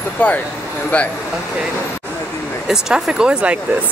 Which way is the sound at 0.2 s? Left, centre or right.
Left.